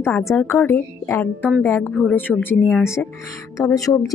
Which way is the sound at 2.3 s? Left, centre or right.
Centre.